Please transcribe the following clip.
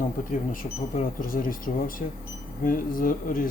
Нам потрібно, щоб оператор зареєструвався. Ми.